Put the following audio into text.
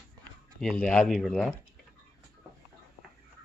Y el de Abby, ¿verdad?